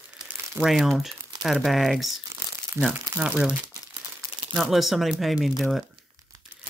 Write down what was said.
round out of bags. No, not really. Not unless somebody paid me to do it.